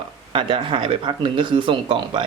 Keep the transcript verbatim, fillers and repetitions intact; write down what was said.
อาจจะหายไปพักหนึ่งก็คือส่งกล่องไป